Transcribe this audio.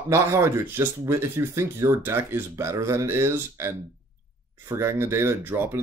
Not how I do it, just if you think your deck is better than it is and forgetting the data, drop it.